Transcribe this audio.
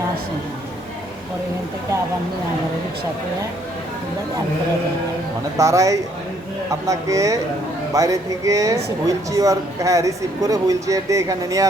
আসে না। পরে এখান থেকে আবার নিয়ে আমার রিক্সা করে তুলে করে যায়। মানে তারাই আপনাকে বাইরে থেকে হুইল চেয়ার, হ্যাঁ, রিসিভ করে হুইল চেয়ার দিয়ে এখানে নিয়ে।